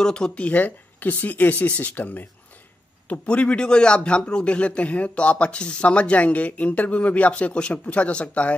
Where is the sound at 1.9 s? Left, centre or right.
Left.